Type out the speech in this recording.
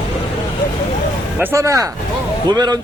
बसा ना, उभे राहून.